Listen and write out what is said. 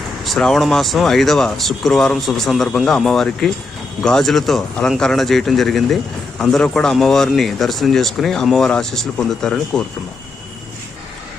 శ్రావణ మాసం 5వ శుక్రవారం శుభ సందర్భంగా అమ్మవారికి గాజులతో అలంకరణ చేయటం జరిగింది. అందరూ కూడా అమ్మవారిని దర్శనం చేసుకుని అమ్మవారి ఆశీస్సులు పొందుతారని కోరుతున్నాం.